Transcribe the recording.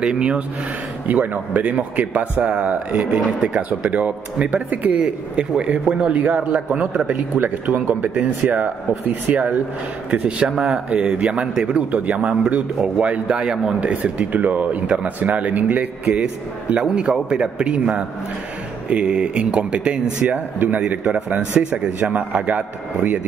Premios y bueno, veremos qué pasa en este caso, pero me parece que es bueno ligarla con otra película que estuvo en competencia oficial que se llama Diamante Bruto, Diamant Brut o Wild Diamond es el título internacional en inglés, que es la única ópera prima en competencia de una directora francesa que se llama Agathe.